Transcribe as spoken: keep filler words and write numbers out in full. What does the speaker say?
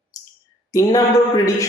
তিন নম্বর প্রেডিকশন।